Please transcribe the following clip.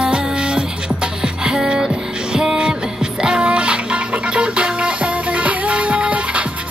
Heard him say we can go wherever you like.